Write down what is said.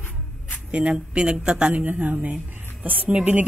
Pinagtatanim na namin. Tapos may binigay.